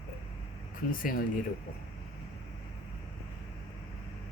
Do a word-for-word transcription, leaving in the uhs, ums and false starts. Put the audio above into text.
군생을 이루고.